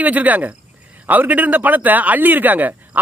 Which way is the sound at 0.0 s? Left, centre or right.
Right.